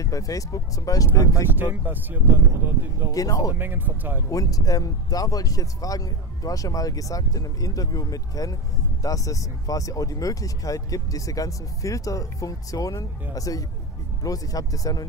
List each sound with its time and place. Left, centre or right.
0.0 s speech: left
1.3 s speech: right
3.1 s speech: left
3.5 s speech: right
4.3 s speech: left